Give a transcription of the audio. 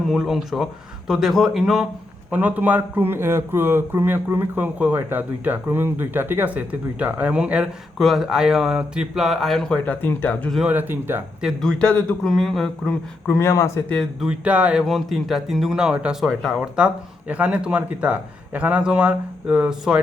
মূল অংশ। তো দেখো, ইনো অন্য তোমার ক্রোমিক কয়টা? দুইটা, ক্রোমিক দুইটা, ঠিক আছে? তে দুইটা, এবং এর ট্রিপলা আয়ন কয়টা? তিনটা, যোজনী কয়টা? তিনটা। তে দুইটা যেহেতু ক্রোমিয়াম আছে, তে দুইটা এবং তিনটা, তিন দুগুণা ওইটা ছয়টা। অর্থাৎ এখানে তোমার কিতা, এখানে তোমার ছয়।